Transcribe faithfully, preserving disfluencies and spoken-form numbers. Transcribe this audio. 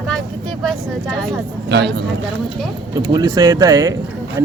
काय किती पैसे? चाळीस हजार. चाळीस हजार होते. ते पोलीस येत आहे. आणि.